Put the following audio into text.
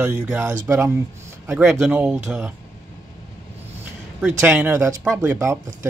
You guys, but I grabbed an old retainer that's probably about the